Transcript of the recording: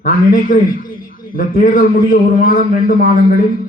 நான் நினைக்கிறேன், இந்த தேர்தல் முடிய ஒரு மாதம் 2 மாதங்களில்.